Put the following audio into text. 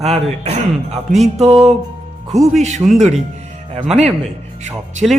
আর আপনি তো খুবই সুন্দরী, মানে সব ছেলে।